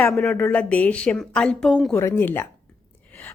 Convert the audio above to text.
രാമനോടുള്ള ദേഷ്യം അല്പവും കുറഞ്ഞില്ല.